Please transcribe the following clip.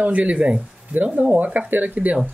Onde ele vem? Grandão, ó a carteira aqui dentro.